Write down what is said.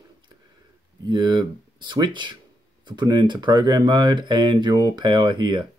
Your switch for putting it into program mode, and your power here.